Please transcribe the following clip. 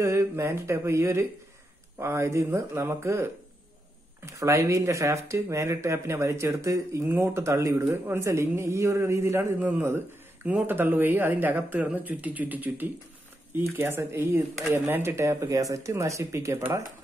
Magnetic tape ഈ ഒരു ഇതിൽ നിന്ന് നമുക്ക് ഫ്ലൈ വീലിന്റെ ഷാഫ്റ്റ് മാഗ്നറ്റിക് ടാപ്പിനെ വലിച്ചെടുത്ത് ഇങ്ങോട്ട് തള്ളി വിടുക. മനസ്സിലായി? ഈ ഒരു രീതിയിലാണ് ഇത് നിന്നത്. ഇങ്ങോട്ട് തള്ളുകയും അതിന്റെ അകത്ത് കിടന്ന് ചുറ്റി ചുറ്റി ചുറ്റി ഈ magnetic tap cassette നശിപ്പിക്കപ്പെടാൻ.